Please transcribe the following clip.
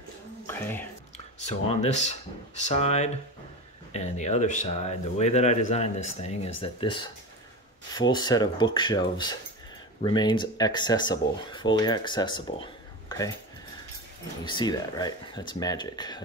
Okay, so on this side and the other side, the way that I designed this thing is that this full set of bookshelves remains accessible, fully accessible, okay? You see that, right? That's magic.